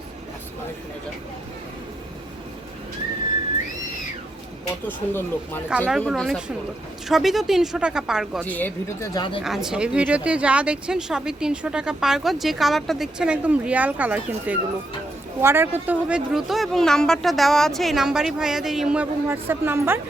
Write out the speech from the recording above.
আসসালামু আলাইকুম। কত সুন্দর লোক, মানে কালারগুলো অনেক সুন্দর। সবই তো 300 টাকা পার গজ। জি, এই ভিডিওতে যা দেখছেন আচ্ছা, এই ভিডিওতে যা দেখছেন সবই 300 টাকা পার গজ। যে কালারটা দেখছেন একদম রিয়াল কালার কিন্তু এগুলো। অর্ডার করতে হবে দ্রুত এবং নাম্বারটা দেওয়া আছে, এই নাম্বারই ভাইয়াদের ইমো এবং হোয়াটসঅ্যাপ নাম্বার।